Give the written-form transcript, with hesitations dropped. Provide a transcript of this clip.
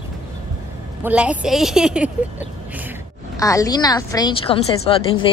Molece aí. Ali na frente, como vocês podem ver,